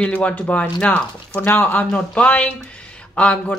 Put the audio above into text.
Really want to buy now. For now, I'm not buying. I'm going